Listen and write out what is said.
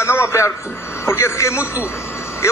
Canal aberto, porque fiquei muito.